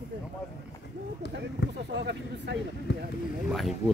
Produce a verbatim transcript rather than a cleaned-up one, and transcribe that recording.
Barrigudo.